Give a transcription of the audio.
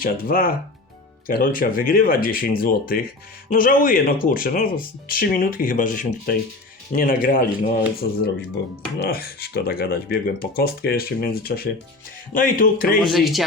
2. Karolcia wygrywa 10 zł. No żałuję, no kurczę, no 3 minutki chyba żeśmy tutaj nie nagrali, no ale co zrobić, bo no, szkoda gadać. Biegłem po kostkę jeszcze w międzyczasie. No i tu A może Crazy.